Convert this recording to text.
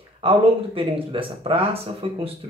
Ao longo do perímetro dessa praça foi construído